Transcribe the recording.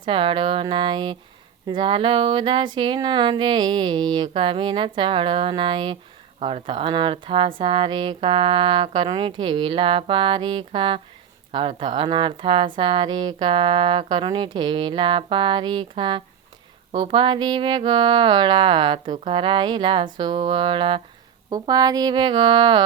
Chad नाही. झालं उदासीन देई एका विना चाड नाही. अर्थ अनर्था सारिका करुणी ठेविला पारिखा. अर्थ अनर्था सारिका करुणी ठेविला पारिखा. उपाधी वेगळा तुका राहिला सोवळा. उपाधी वेगळा.